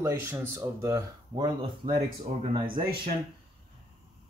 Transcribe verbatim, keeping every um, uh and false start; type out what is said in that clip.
Regulations of the World Athletics Organization.